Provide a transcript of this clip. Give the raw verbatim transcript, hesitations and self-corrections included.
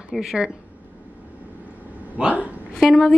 Your shirt. What? Phantom of the